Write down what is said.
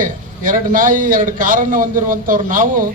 ಎರಡು ನಾಯಿ, ಎರಡು ಕಾರನ್ನು ಹೊಂದಿರುವಂಥವ್ರು ನಾವು.